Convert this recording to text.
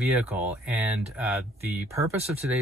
Vehicle, and the purpose of today's